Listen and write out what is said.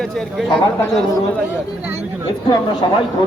সবার কাছে অনুরোধ, একটু আমরা সবাই।